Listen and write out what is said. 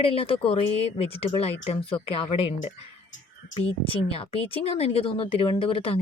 ഇവിടെ ഇല്ലാത്ത കുറേ വെജിറ്റബിൾ ഐറ്റംസൊക്കെ അവിടെ ഉണ്ട്. പീച്ചിങ്ങ എന്ന് എനിക്ക് തോന്നുന്നു തിരുവനന്തപുരത്ത്.